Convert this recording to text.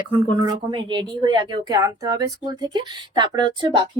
এখন কোনো রকমের রেডি হয়ে আগে ওকে আনতে হবে স্কুল থেকে, তারপরে হচ্ছে বাকি।